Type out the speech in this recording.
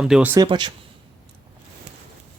Де осипач.